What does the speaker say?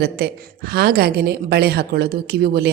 ಇರುತ್ತೆ. ಹಾಗಾಗಿನೇ ಬಳೆ ಹಾಕೊಳ್ಳೋದು, ಕಿವಿ ಓಲೆ.